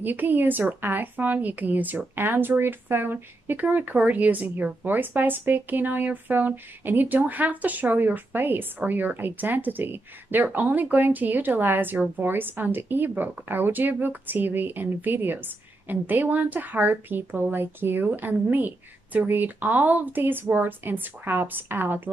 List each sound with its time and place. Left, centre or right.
0.0 s speech: right